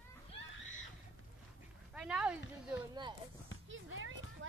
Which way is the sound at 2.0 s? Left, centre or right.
Centre.